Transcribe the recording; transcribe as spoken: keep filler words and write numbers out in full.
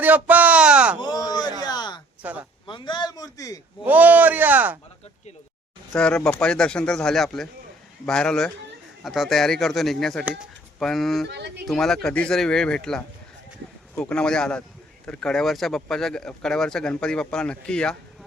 बाप्पा. मोरया. चला. मंगल मूर्ती. मोरया. तर बाप्पाचे दर्शन तर झाले आपले, बाहेर आलोय, आता तयारी करतोय निघण्यासाठी. पण तुम्हाला कधी जरी वेळ भेटला, कोकणामध्ये आलात तर कड्यावरच्या बाप्पाच्या कड्यावरच्या गणपती बाप्पाला नक्की या.